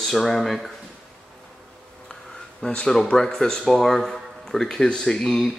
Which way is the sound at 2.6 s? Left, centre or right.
Centre.